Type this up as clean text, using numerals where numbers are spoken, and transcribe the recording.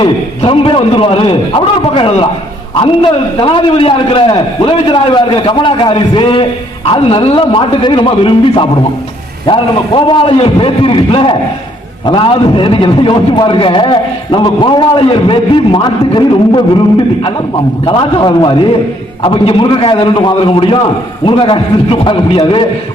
ட்ரம்பே வந்துருவாரு அப்படின்னு ஒரு பக்கம் எழுதுறான். அந்த ஜனாதிபதியா இருக்கிற உதவி ஜனாதிபதியா இருக்கிற கமலா ஹாரிஸ் அது நல்ல மாட்டுக்கறி ரொம்ப விரும்பி சாப்பிடுவான். யாரு நம்ம கோபாலையர் பேத்தி இருக்குல்ல, அதாவது நீங்க எல்லாம் யோசிச்சு பாருங்க, நம்ம கோபாலையர் பேத்தி மாட்டுக்கறி ரொம்ப விரும்பி, அதான் கலாச்சாரம் அது மாதிரி. அப்ப இங்க முருங்கைக்காய் தின்னுட்டு உட்காந்துருக்க முடியும்? முருங்கைக்காய் தின்னுட்டு உட்கார முடியாது.